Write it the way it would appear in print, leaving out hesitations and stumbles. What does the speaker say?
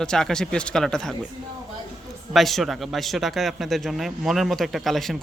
হচ্ছে আকাশি পেস্ট কালারটা থাকবে। 2200 টাকা, 2200 টাকায় আপনাদের জন্য মনের মতো একটা কালেকশন।